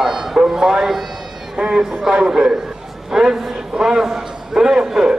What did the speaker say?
De Mike Vier Vijven. Prins Frans de Eerste.